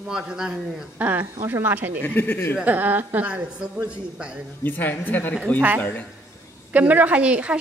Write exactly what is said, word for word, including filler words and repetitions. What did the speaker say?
麻城那还是呀？嗯，我是麻城的。是吧？哪里？苏不去摆的？你猜，你猜他的口音是哪儿的？跟没着还还。